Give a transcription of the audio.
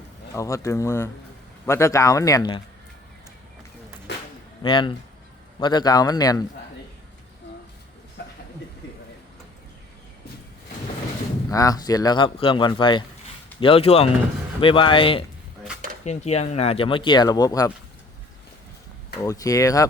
เอาพอตึงมือ บัตเตอร์กาวมันแน่นนะ แม่น บัตเตอร์กาวมันแน่น เสร็จแล้วครับเครื่องปั่นไฟ เดี๋ยวช่วงบ่ายๆ เที่ยงๆน่าจะมาแก้ระบบครับ โอเคครับ